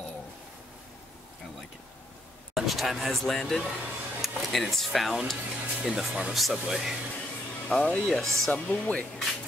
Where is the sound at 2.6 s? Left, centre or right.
Centre.